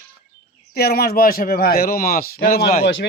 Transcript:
13 মাস বয়স হবে ভাই। 13 মাস। 13 মাস বয়স হবে।